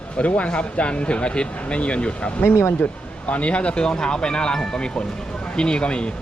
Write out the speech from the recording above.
เปิดทุกวันครับจันทร์ถึงอาทิตย์ไม่มีวันหยุดครับ ไม่มีวันหยุด ตอนนี้ถ้าจะซื้อรองเท้าไปหน้าร้านผมก็มีคน ที่นี่ก็มี